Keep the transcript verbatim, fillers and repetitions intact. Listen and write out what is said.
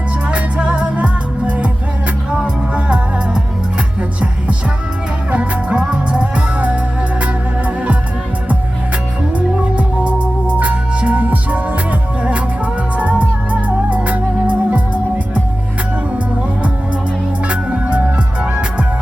ใจเธอนั้นไม่เป็นของใคร แต่ใจฉันยังเป็นของเธอ ใจฉันยังเป็นของเธอ